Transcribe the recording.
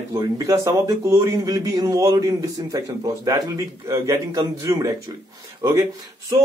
Chlorine, because some of the chlorine will be involved in disinfection process, that will be getting consumed actually. Okay, so.